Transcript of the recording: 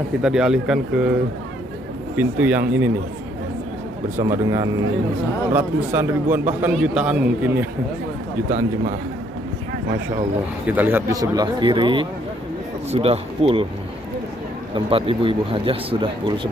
Kita dialihkan ke pintu yang ini nih, bersama dengan ratusan ribuan bahkan jutaan mungkin ya, jutaan jemaah. Masya Allah. Kita lihat di sebelah kiri sudah full, tempat ibu-ibu hajah sudah full.